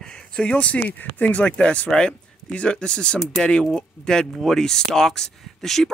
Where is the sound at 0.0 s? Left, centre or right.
Centre.